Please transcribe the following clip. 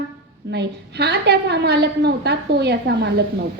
नाही. हा त्याचा मालक नव्हता, तो याचा मालक नव्हता.